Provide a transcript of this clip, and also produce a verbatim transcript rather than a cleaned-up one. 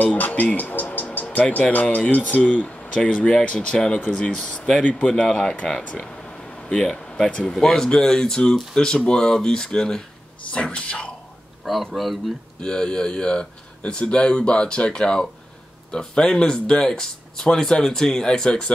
O D. Type that on YouTube. Check his reaction channel because he's steady putting out hot content. But yeah, back to the video. What's good, YouTube? It's your boy L V Skinny. Sarah Shaw. Ralph Rugby. Yeah, yeah, yeah. And today we about to check out the Famous Dex twenty seventeen X X